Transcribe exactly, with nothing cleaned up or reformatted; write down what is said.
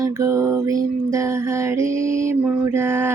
Govinda Hare Murari.